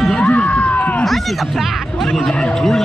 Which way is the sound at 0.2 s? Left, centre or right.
Left.